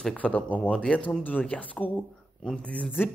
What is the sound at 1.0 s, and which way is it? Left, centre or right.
Speech, left.